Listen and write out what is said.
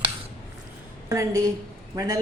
అండి.